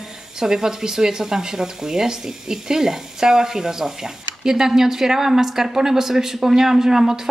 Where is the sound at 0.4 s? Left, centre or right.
Centre.